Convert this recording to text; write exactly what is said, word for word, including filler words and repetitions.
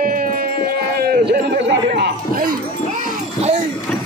చేతికి.